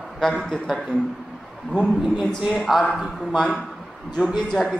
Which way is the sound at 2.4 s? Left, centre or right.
Centre.